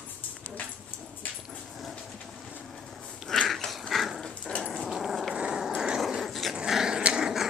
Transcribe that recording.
(no speech)